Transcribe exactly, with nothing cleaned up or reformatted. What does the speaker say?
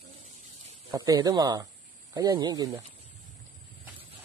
Kateh tu mah. Kayaknya nyanyi gini.